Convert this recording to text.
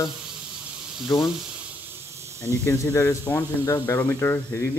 Drone, and you can see the response in the barometer reading.